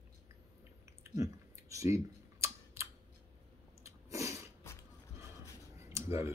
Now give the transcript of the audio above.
Seed. That is.